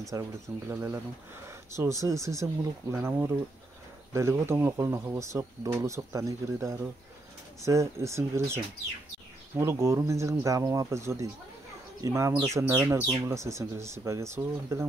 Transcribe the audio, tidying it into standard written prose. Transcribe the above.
Sir bulu sém gíla leladung. So sé ísíng sém ngoluk lenamo leligo tomílo okol nohobo, sok dolu sok tani kídídé aru sé ísíng kídí sém ngolu goru minjékém gamomapé jodi imamílo sé néré nérkurmílo sé ísíng kídí sé sipagé. So émpila.